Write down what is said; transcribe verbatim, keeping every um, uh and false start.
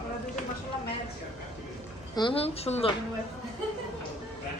হুম হুম সুন্দর।